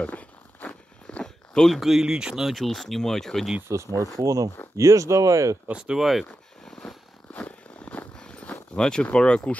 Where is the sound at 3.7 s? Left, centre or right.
Right.